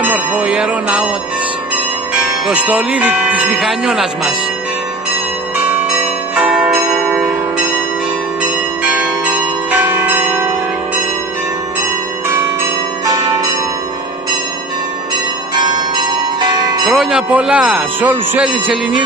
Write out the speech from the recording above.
Όμορφο Ιερό Ναό, το στολίδι της Μηχανιώνας μας. Χρόνια πολλά σε όλους τους Έλληνες Ελληνίδες.